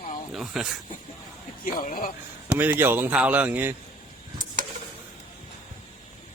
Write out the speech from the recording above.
เกี่ยวแล้ว ไม่ได้เกี่ยวรองเท้าแล้วอย่างงี้